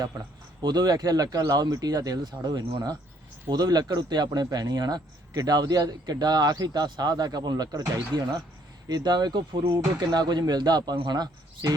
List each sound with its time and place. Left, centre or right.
0.6 s speech: right
4.5 s speech: right
5.3 s speech: right